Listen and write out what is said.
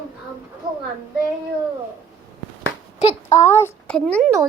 반폭 안 돼요. 됐는데.